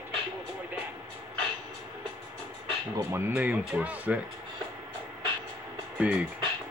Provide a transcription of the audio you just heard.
I got my name for a sec. Big.